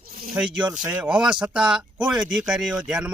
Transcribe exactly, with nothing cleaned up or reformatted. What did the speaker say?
થઈ ગયો છે, હોવા છતાં કોઈ અધિકારીઓ ધ્યાનમાં.